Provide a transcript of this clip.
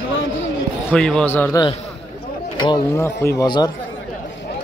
Qo'y bozorda, polni qo'y bozor.